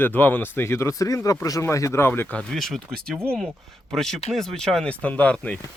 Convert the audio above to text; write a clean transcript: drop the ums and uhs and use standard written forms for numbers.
Два виносних гідроциліндра, прижимна гідравліка, дві швидкості ВОМу, причіпний звичайний стандартний.